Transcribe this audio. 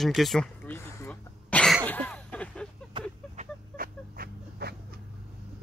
J'ai une question. Oui, dites-moi.